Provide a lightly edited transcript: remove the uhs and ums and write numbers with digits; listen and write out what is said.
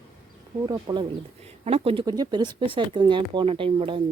பூரா போல் விழுது. ஆனால் கொஞ்சம் கொஞ்சம் பெருசு பெருசாக இருக்குதுங்க போன டைம் விட.